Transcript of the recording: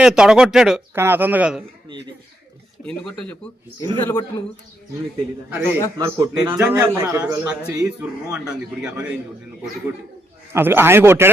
తొడగొట్టాడు కానీ అతను కాదు. ఎన్ని కొట్టావు చెప్పు, ఎన్నిసార్లు కొట్టు నువ్వు? నీకు తెలీదా? మరి కొట్టిన నిజం చెప్పనా? నా చెయ్యి సుర్రు అంటుంది ఇప్పుడు, ఎర్రగా అయింది చూడు నిన్ను కొట్టి కొట్టి. అది ఆయన కొట్టాడు.